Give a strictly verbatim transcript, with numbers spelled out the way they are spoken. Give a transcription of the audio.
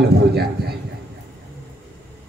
हो जाता है।